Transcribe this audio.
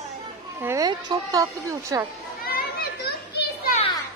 Evet, çok tatlı bir uçak. Evet, çok güzel.